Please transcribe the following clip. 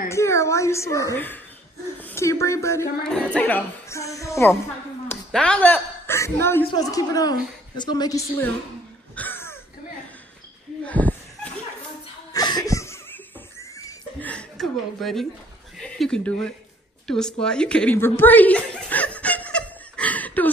Kiara, why are you sweating? Can you breathe, buddy? Come right here. Take it off. Come on. Down up. No, you're supposed to keep it on. It's gonna make you slim. Come here. Come on, buddy. You can do it. Do a squat. You can't even breathe. Do a